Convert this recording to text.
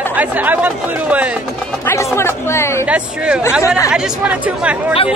I said I want blue to win. I just want to play. That's true. I just want to toot my horn.